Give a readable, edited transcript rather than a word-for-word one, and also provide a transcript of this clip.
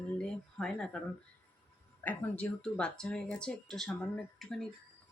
হয় না, কারণ এখন যেহেতু বাচ্চা হয়ে গেছে, একটু সামান্য একটুখানি।